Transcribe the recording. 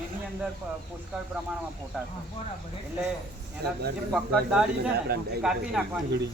એની અંદર પુષ્કળ પ્રમાણમાં પોટાશ હોય. એટલે એના જે પકડ ડાળી છે ને એ કાપી નાખવાની.